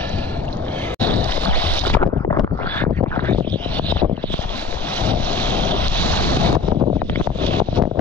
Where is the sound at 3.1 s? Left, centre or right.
Centre.